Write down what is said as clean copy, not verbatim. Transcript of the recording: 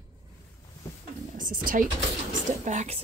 This is tight. Step back.